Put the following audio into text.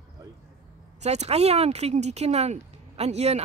Seit 3 Jahren kriegen die Kinder an ihren